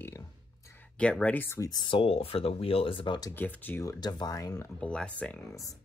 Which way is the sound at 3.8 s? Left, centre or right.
Left.